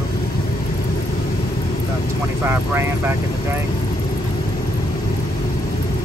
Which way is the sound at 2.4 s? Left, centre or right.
Centre.